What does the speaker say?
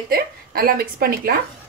நல்லா மிக்ஸ் பண்ணிக்கலாம்.